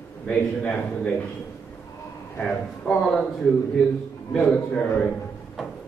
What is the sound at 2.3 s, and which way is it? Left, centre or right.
Speech, centre.